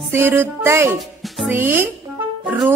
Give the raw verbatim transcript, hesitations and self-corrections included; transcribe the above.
சிறுத்தை. சி ரு.